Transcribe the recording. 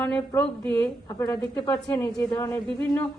ধরনের প্রোব দিয়ে আপনারা দেখতে পাচ্ছেন এই যে ধরনের বিভিন্ন।